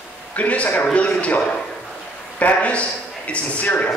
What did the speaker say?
Good news, I got a really good deal. Bad news, it's in Syria.